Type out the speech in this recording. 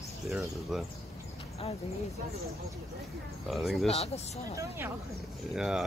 There it is. Oh, there is. I think this. The other side. Yeah.